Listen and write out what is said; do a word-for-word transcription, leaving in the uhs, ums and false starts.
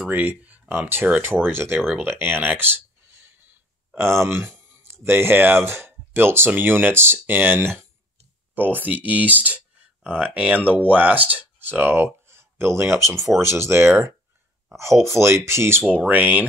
Three um, territories that they were able to annex. Um, they have built some units in both the east uh, and the west, so building up some forces there. Hopefully peace will reign.